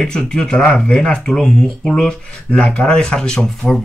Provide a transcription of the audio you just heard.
Hecho, tío, todas las venas, todos los músculos, la cara de Harrison Ford.